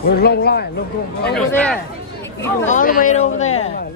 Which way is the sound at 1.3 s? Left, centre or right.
Centre.